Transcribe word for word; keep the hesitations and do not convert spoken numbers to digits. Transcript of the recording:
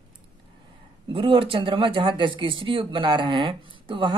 गुरु और चंद्रमा जहां गजकेसरी योग बना रहे हैं तो वहां।